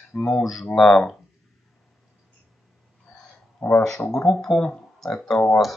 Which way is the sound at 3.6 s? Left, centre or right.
Left.